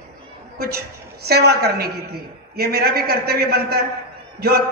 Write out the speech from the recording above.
कुछ सेवा करने की थी। ये मेरा भी कर्तव्य बनता है। जो।